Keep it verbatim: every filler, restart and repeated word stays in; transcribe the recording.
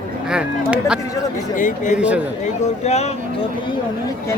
হ্যাঁ। এই তিরিশ হাজার। এই গরুটা যদি উনি।